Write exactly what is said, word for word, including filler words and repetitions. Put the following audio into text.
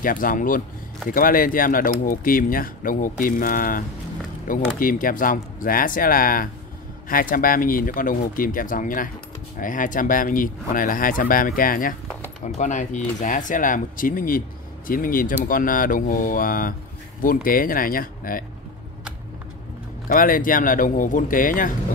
Kẹp dòng luôn. Thì các bác lên cho em là đồng hồ kìm nhá, đồng hồ kìm, đồng hồ kìm kẹp dòng, giá sẽ là hai trăm ba mươi nghìn cho con đồng hồ kìm kẹp dòng như này. Đấy, hai trăm ba mươi nghìn, con này là hai trăm ba mươi k nhá. Còn con này thì giá sẽ là một chín mươi nghìn, chín mươi nghìn cho một con đồng hồ vô kế như này nhá. Đấy. Các bác lên cho em là đồng hồ vô kế nhá.